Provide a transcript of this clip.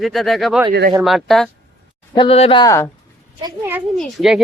যেটা দেখাবো, এই যে দেখেন মাঠটা, খেলতে দেবা।